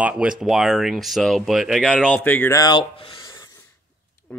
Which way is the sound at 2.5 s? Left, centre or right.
Left.